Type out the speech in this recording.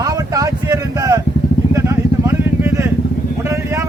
மாவட்ட ஆட்சியர் இந்த மனுவின் மீது உடனடியாக.